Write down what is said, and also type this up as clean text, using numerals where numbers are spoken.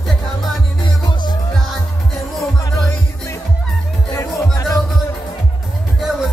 Take a man in the bush, lad. Them woman no easy. Them woman no good. They was